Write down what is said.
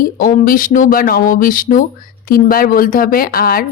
ওম বিষ্ণু বা নম বিষ্ণু তিনবার বলতে হবে। আর